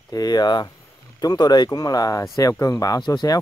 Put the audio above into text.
Thì chúng tôi đây cũng là xeo cơn bão số 6.